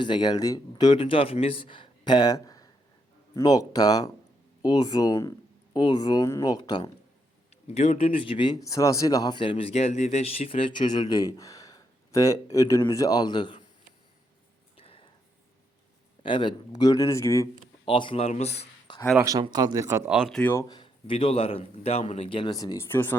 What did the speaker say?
De geldi. Dördüncü harfimiz P nokta uzun uzun nokta. Gördüğünüz gibi sırasıyla harflerimiz geldi ve şifre çözüldü. Ve ödülümüzü aldık. Evet, gördüğünüz gibi altınlarımız her akşam kat ve kat artıyor. Videoların devamını gelmesini istiyorsanız.